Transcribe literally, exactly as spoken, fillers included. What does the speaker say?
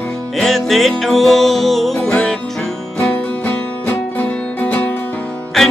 If it all were true.